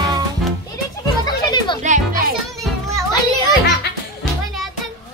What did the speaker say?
Play, play.